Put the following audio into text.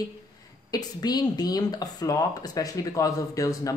It's being deemed a flop, especially because of those